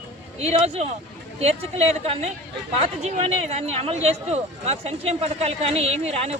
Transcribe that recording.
ఈరోజు తీర్చకలేదు. కానీ పాత జీవోనే దాన్ని అమలు చేస్తూ మాకు సంక్షేమ పథకాలు కానీ ఏమీ రాని.